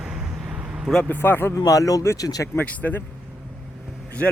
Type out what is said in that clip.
Bura bir farklı bir mahalle olduğu için çekmek istedim. Güzel.